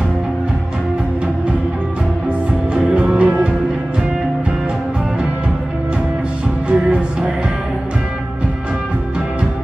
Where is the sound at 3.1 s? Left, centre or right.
Centre.